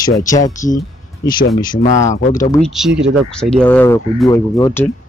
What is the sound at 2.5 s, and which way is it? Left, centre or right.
Speech, centre.